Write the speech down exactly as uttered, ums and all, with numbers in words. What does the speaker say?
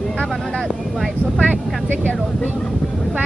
Have another wife. So far, he can take care of me. If I